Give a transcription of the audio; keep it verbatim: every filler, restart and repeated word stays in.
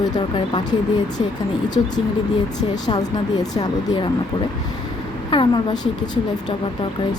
তরকারি পাঠিয়ে দিয়েছে। এখানে ইঁচড় চিংড়ি দিয়েছে, সাজনা দিয়েছে আলু দিয়ে রান্না করে। আর আমার বাসায় কিছু লেফট ওভার তরকারি।